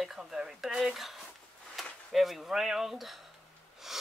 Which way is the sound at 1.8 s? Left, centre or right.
Centre.